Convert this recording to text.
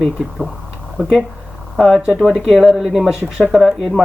ಬೇಕಿತ್ತು. ಓಕೆ, ಚಟುವಟಿಕೆ 7ರಲ್ಲಿ ನಿಮ್ಮ ಶಿಕ್ಷಕರ ಏನು.